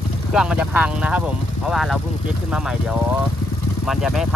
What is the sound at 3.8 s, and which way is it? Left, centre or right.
Speech, centre.